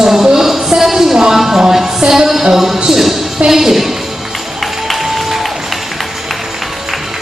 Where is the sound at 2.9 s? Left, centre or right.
Centre.